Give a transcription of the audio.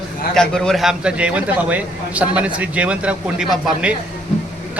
त्याचबरोबर हा आमचा जयवंत भाऊ आहे, सन्मानित श्री जयवंतराव कोंडीबा बामणे.